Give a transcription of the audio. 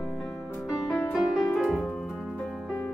(no speech)